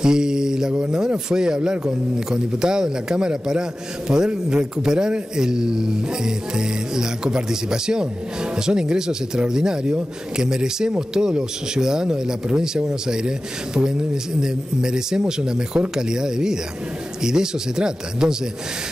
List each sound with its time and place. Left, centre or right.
0.0 s a man's voice: centre